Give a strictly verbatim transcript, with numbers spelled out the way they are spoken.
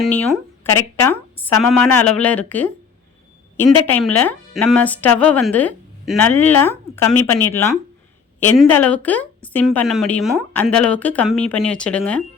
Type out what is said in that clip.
தண்ணியும் கரெக்டாக சமமான அளவில் இருக்குது. இந்த டைமில் நம்ம ஸ்டவ்வை வந்து நல்லா கம்மி பண்ணிடலாம். எந்த அளவுக்கு சிம் பண்ண முடியுமோ அந்த அளவுக்கு கம்மி பண்ணி வச்சுடுங்க.